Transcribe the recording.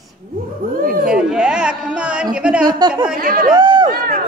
Yeah, come on, give it up. Come on, give it up.